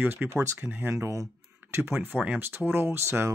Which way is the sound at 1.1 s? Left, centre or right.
Right.